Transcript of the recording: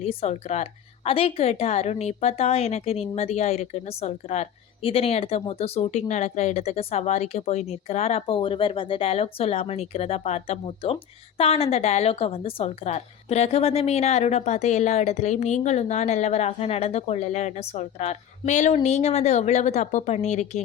சொல்கிறார். அதை கேட்ட அருண் இப்பதான் எனக்கு நிம்மதியா இருக்குன்னு சொல்கிறார். இதனை அடுத்த முத்து ஷூட்டிங் நடக்கிற இடத்துக்கு சவாரிக்கு போய் நிற்கிறார். அப்போ ஒருவர் வந்து டயலாக் சொல்லாமல் நிற்கிறதா பார்த்த முத்து தான் அந்த டயலாக்கை வந்து சொல்கிறார். பிறகு வந்து மீனா அருணை பார்த்து எல்லா இடத்துலையும் நீங்களும் தான் நல்லவராக நடந்து கொள்ளலைன்னு சொல்கிறார். மேலும் நீங்கள் வந்து எவ்வளவு தப்பு பண்ணியிருக்கீங்க.